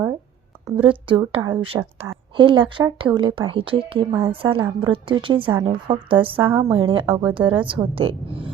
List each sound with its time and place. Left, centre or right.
0.8 s a woman's voice: centre
6.5 s a woman's voice: centre
6.8 s a woman's voice: centre